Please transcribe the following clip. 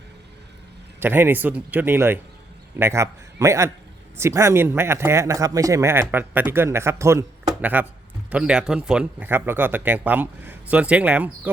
จัดให้ในชุดนี้เลย นะครับ ไม้อัด 15 มิลไม้อัดแท้นะครับ ไม่ใช่ไม้อัด particle นะครับ ทนนะครับ ทนแดดทนฝนนะครับ แล้วก็ตะแกรงปั๊ม ส่วนเสียงแหลมก็